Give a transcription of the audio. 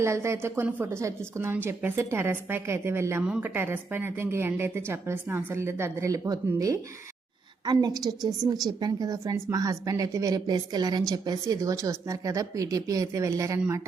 పిల్లలతో అయితే కొన్ని ఫొటోస్ అయితే తీసుకుందామని చెప్పేసి టెర్రస్ పైకి అయితే వెళ్ళాము. ఇంకా టెర్రస్ పైన అయితే ఇంకా ఎండ అయితే చెప్పాల్సిన అవసరం లేదు, దద్దరిల్లిపోతుంది. అండ్ నెక్స్ట్ వచ్చేసి మీకు చెప్పాను కదా ఫ్రెండ్స్, మా హస్బెండ్ అయితే వేరే ప్లేస్కి వెళ్ళారని చెప్పేసి ఇదిగో చూస్తున్నారు కదా, పీటీపీ అయితే వెళ్ళారనమాట.